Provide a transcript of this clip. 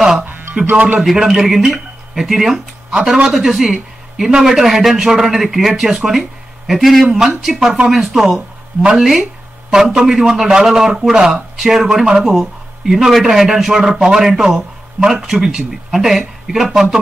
ఫిబ్రవరిలో దిగడం జరిగింది ఎథీరియం. ఆ తర్వాత వచ్చేసి innovator head and shoulder అనేది క్రియేట్ చేసుకొని ఎథీరియం మంచి పర్ఫార్మెన్స్తో మళ్ళీ $1900 వరకు కూడా చేరుకొని మనకు innovator head and shoulder power ఏంటో మనకు చూపించింది. అంటే ఇక్కడ